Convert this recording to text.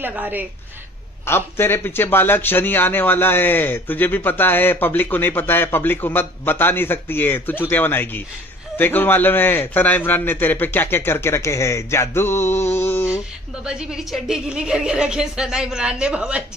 लगा रहे। अब तेरे पीछे बालक शनि आने वाला है, तुझे भी पता है, पब्लिक को नहीं पता है, पब्लिक को मत बता नहीं सकती है, तू चूतिया बनाएगी। तेरे को भी मालूम है सना इमरान ने तेरे पे क्या क्या करके रखे हैं जादू। बाबा जी मेरी चड्डी गीली करके रखे सना इमरान ने बाबा जी।